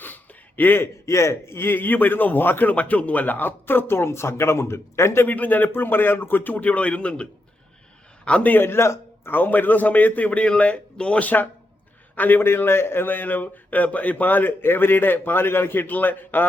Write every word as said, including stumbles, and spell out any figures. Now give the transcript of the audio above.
ഏ ഏ ഈ ഈ വരുന്ന വാക്കുകൾ മറ്റൊന്നുമല്ല, അത്രത്തോളം സങ്കടമുണ്ട്. എന്റെ വീട്ടിൽ ഞാൻ എപ്പോഴും പറയാറുണ്ട്, കൊച്ചുകുട്ടി ഇവിടെ വരുന്നുണ്ട്. അന്ന് എല്ലാ അവൻ വരുന്ന സമയത്ത് ഇവിടെയുള്ള ദോശ, അല്ലെങ്കിൽ ഇവിടെയുള്ള എന്തായാലും, ഏ, പ- ഈ പാല്, എവരുടെ പാല് കലക്കിയിട്ടുള്ള ആ.